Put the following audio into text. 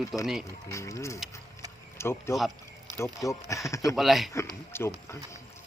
ตัวนี้ จุบจุบ ครับ จุบจุบ จุบอะไร จุบ